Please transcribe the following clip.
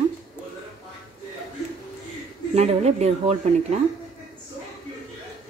நடுவில் இப்படி ஒரு ஹோல் பண்ணிக்கலாம்.